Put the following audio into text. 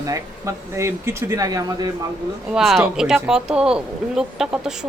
একমাত্র এই কিছুদিন আগে আমাদের মালগুলো স্টক ওয়াও, এটা হয়েছে। কত লুকটা কত।